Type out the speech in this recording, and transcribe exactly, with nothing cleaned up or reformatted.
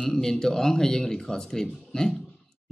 មានតួអង្គហើយយើង record script ណា។